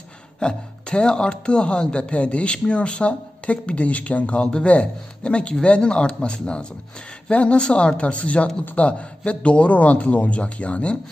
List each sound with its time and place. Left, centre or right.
0.4 s speech: centre